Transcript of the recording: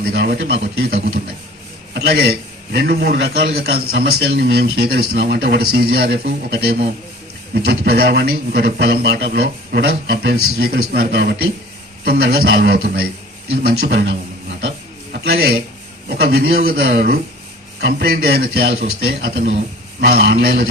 కాబట్టి మాకు వచ్చి తగ్గుతున్నాయి. అట్లాగే 2-3 రకాలుగా సమస్యల్ని మేము స్వీకరిస్తున్నాము. అంటే ఒకటి CGRF, ఒకటేమో విద్యుత్ ప్రజావాణి, ఇంకోటి పొలం బాటలో కూడా కంప్లైంట్స్ స్వీకరిస్తున్నారు కాబట్టి తొందరగా సాల్వ్ అవుతున్నాయి. ఇది మంచి పరిణామం అన్నమాట. అట్లాగే ఒక వినియోగదారుడు కంప్లైంట్ ఏదైనా చేయాల్సి వస్తే అతను మా ఆన్లైన్లో.